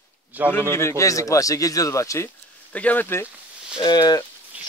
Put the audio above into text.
Dürüm gibi gezdik bahçeyi, geziyoruz bahçeyi. Peki Ahmet Bey,